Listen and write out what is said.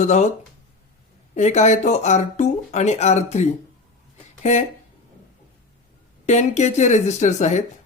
आहोत. एक आहे तो R2 आणि R3, हे 10Kचे रेजिस्टर्स आहेत.